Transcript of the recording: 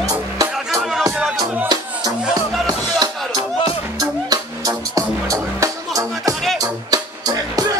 ¿Queda claro o no queda claro? ¿Queda claro o no queda claro? Vamos a matar, ¿eh? En 3,